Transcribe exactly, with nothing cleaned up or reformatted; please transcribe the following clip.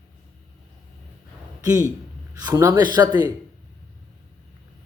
কি সুনামের সাথে।